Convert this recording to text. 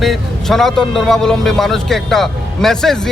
সনাতন ধর্মাবলম্বী মানুষকে একটা মেসেজ।